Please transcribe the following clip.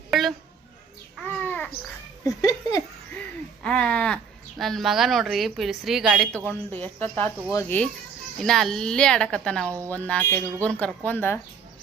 ನನ್ನ ಮಗ ನೋಡ್ರಿ, ಶ್ರೀ ಗಾಡಿ ತೊಗೊಂಡು ಎಷ್ಟೊತ್ತಾತು ಹೋಗಿ, ಇನ್ನು ಅಲ್ಲೇ ಆಡಕತ್ತ. ನಾವು ಒಂದು ನಾಲ್ಕೈದು ಹುಡುಗರ್ನ ಕರ್ಕೊಂಡ.